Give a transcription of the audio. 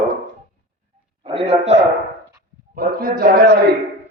आणि नंतर 25 जानेवारी.